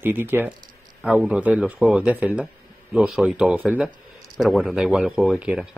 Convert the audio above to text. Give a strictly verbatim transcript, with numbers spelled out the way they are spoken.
Partidilla a uno de los juegos de Zelda. Yo soy todo Zelda, pero bueno, da igual el juego que quieras.